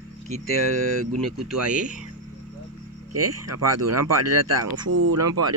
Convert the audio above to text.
Kita guna kutu air. Okey, nampak tu, nampak dia datang. Fuh, nampak dia.